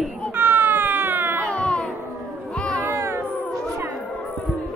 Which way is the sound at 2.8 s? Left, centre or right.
Right.